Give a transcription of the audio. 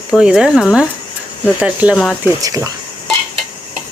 இப்போ இதை நம்ம இந்த தட்டில் மாற்றி வச்சுக்கலாம்.